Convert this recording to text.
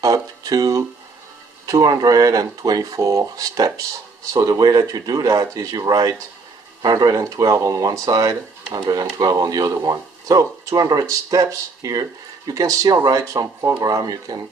Up to 224 steps. So the way that you do that is you write 112 on one side, 112 on the other one. So 200 steps here. You can still write some program. You can